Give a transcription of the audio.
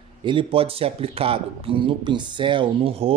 Ele pode ser aplicado no pincel, no